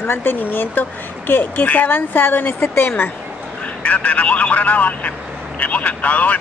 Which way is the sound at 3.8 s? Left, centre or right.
Left.